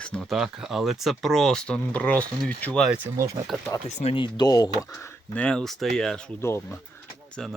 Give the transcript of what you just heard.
Так, але це просто, ну, просто не відчувається, можна кататись на ній довго, не устаєш, удобно. Це